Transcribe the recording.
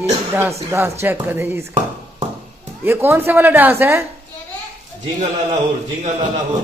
ये dance check करें इसका। ये कौन से वाला डांस है? झींगा लाला होर, झींगा लाला होर।